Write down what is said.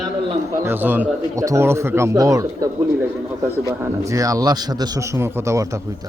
একজন অত বড় পয়গাম্বর যে আল্লাহর সাথে সবসময় কথাবার্তা কইতা।